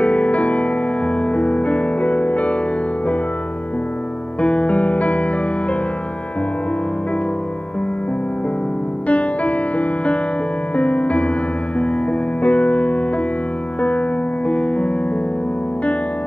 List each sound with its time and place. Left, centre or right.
0.0 s music: left
4.4 s music: left
9.0 s music: left